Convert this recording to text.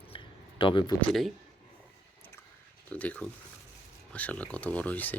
টবে পুঁতি নাই। তো দেখুন মাশাআল্লাহ কত বড় হয়েছে।